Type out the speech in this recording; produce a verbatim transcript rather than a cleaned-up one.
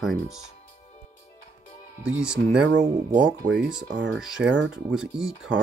Times. These narrow walkways are shared with e-cars.